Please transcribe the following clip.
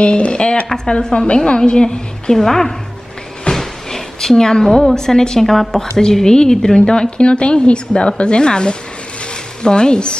As casas são bem longe, né? Que lá tinha a moça, né? Tinha aquela porta de vidro. Então aqui não tem risco dela fazer nada. Bom, é isso.